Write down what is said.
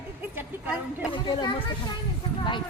चटणी करून केलं मस्त.